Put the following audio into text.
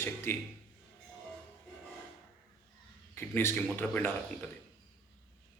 శక్తి కిడ్నీస్కి, మూత్రపిండాలకు ఉంటుంది.